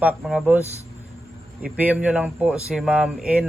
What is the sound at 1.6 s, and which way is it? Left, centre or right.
Speech, centre.